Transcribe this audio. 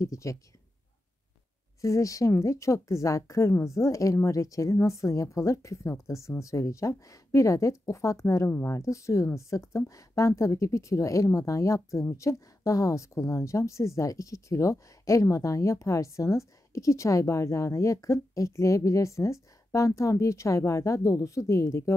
gidecek. Size şimdi çok güzel kırmızı elma reçeli nasıl yapılır püf noktasını söyleyeceğim. Bir adet ufak narım vardı. Suyunu sıktım. Ben tabii ki 1 kilo elmadan yaptığım için daha az kullanacağım. Sizler 2 kilo elmadan yaparsanız 2 çay bardağına yakın ekleyebilirsiniz. Ben tam 1 çay bardağı dolusu değildi.